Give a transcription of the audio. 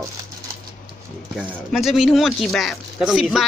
49 มันจะมีทั้งหมดกี่แบบ ก็ต้องมี 10ใบ